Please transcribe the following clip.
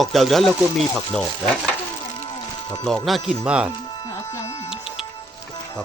อกจากนั้นเราก็มีผักหนอกนะ ผักหนอกน่ากินมาก ผัก